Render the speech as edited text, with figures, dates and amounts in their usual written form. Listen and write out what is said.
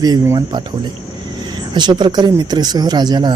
विमान पाठवले. अशा प्रकारे मित्रसह राजाला.